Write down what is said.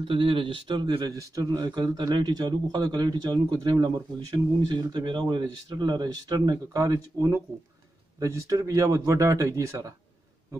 دلته دی رجسټر دی، رجسټر که دلته لایټ یې چالو کړو ښه ده، که لایټ یې چالو کړو دریم لمبر پوزیشن به ونیسي. دلته به یې راوړي رجسټر له، رجسټر نه که کار یې ونه کړو رجسټر بیا به دوه ډاټه دې سره. نو.